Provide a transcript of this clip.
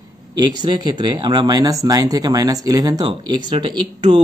X ray ক্ষেত্রে আমরা -9 থেকে -11, তো এক্স রেটা একটু